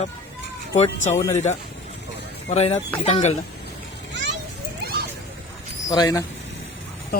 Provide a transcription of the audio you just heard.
Port sa una dida. Waray na, gitanggal na. Waray na.